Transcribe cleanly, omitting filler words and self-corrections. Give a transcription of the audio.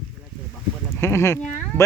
ยัง เบิ